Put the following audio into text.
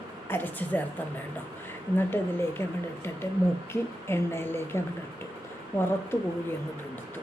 അരച്ച് ചേർത്തിട്ടുണ്ട് കേട്ടോ. എന്നിട്ട് ഇതിലേക്ക് അങ്ങോട്ട് ഇട്ടിട്ട് മുക്കി എണ്ണയിലേക്ക് അങ്ങോട്ട് ഇട്ടു. വറുത്ത് കോരി അങ്ങോട്ട് എടുത്തു.